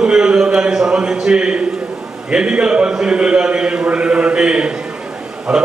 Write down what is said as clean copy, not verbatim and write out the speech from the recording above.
నియోజకవర్గానికి సంబంధించి ఎన్నికల పరిశీలకులుగా నియమించబడినటువంటి.